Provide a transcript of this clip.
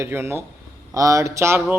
জন্য। আর 4 রোল।